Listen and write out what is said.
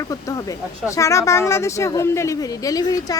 করতে হবে। সারা বাংলাদেশে home delivery, delivery charge.